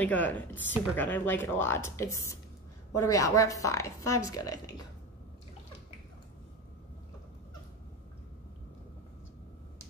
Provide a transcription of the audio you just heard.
Good. It's super good. I like it a lot. It's, what are we at? We're at 5. 5's good, I think.